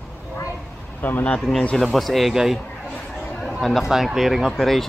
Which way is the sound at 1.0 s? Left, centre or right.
Left.